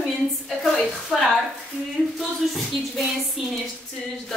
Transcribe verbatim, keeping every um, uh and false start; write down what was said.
Acabei de reparar que todos os vestidos vêm assim nestes.